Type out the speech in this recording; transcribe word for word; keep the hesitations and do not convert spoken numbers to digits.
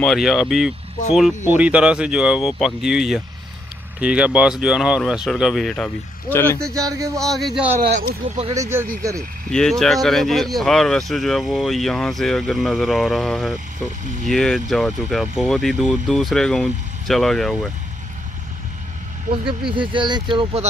हमारी अभी फुल पूरी तरह से जो है वो पक गई हुई है, ठीक है। बस जो है ना हार्वेस्टर का वेट अभी चलें। चढ़ के वो आगे जा रहा है, उसको पकड़े जल्दी करें। ये चेक करें जी, हार्वेस्टर जो है वो यहाँ से अगर नज़र आ रहा है तो ये जा चुका है, बहुत ही दूर दूसरे गांव चला गया हुआ है। उसके पीछे चलें, चलो पता।